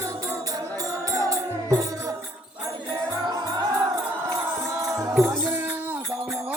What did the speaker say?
Anjaneya.